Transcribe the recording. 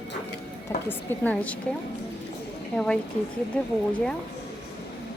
Такі спіднички. Вайкікі дивує.